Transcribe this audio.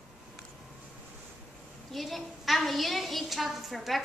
Emma, you didn't eat chocolate for breakfast.